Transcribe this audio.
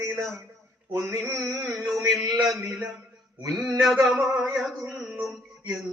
നില ഒന്നിനുമില്ല നില ഉന്നതമായ കുന്നും.